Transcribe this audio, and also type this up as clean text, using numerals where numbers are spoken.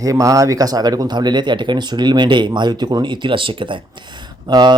हे महाविकास आघाडीकडून थांबलेले आहेत. या ठिकाणी सुनील मेंढे महायुतीकडून येतील अशी शक्यता आहे.